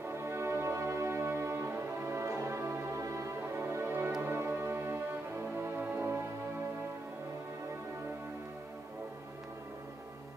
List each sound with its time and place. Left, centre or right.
0.0 s music: right